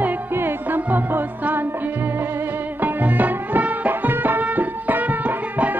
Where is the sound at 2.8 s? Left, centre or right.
Right.